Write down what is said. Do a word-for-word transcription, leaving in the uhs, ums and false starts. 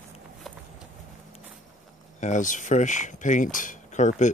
Has fresh paint, carpet.